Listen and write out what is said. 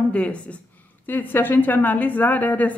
Desses. Se a gente analisar, era